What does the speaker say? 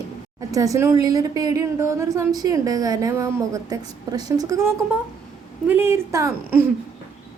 അച്ചാച്ചനുള്ളിലൊരു പേടിയുണ്ടോ എന്നൊരു സംശയമുണ്ട്. കാരണം ആ മുഖത്തെ എക്സ്പ്രഷൻസ് ഒക്കെ നോക്കുമ്പോൾ വിലയിരുത്താം.